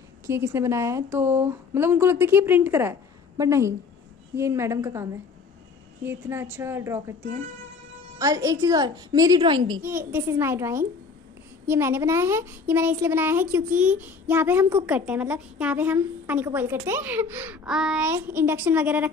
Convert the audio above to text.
कि ये किसने बनाया है, तो मतलब उनको लगता है कि ये प्रिंट करा है, बट नहीं, ये इन मैडम का काम है। ये इतना अच्छा ड्रॉ करती हैं। और एक चीज़ और, मेरी ड्राइंग भी। ये this is my drawing, ये मैंने बनाया है। ये मैंने इसलिए बनाया है क्योंकि यहाँ पे हम कुक करते हैं, मतलब यहाँ पे हम पानी को बॉईल करते हैं और इंडक्शन वगैरह।